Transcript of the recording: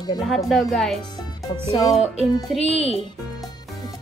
Lahat daw, guys. Okay. So, in 3,